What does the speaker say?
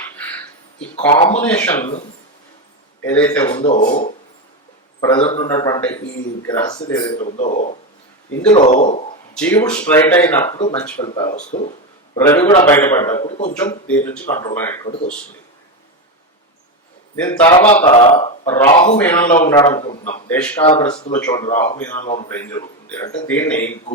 ఈ కాంబినేషన్ ఏదైతే ఉందో, ప్రజెంట్ ఉన్నటువంటి ఈ గ్రహస్థితి ఏదైతే ఉందో, ఇందులో జీవుడు స్ట్రైట్ అయినప్పుడు మంచి ఫలితాలు వస్తూ, రవి కూడా బయటపడ్డప్పుడు కొంచెం దీని నుంచి కంట్రోల్ అనేటువంటిది వస్తుంది. దీని తర్వాత రాహు మీనంలో ఉన్నాడు అనుకుంటున్నాం. దేశకాల పరిస్థితుల్లో చూడండి, రాహు మీనంలో ఉంటే ఏం జరుగుతుంది అంటే దీన్ని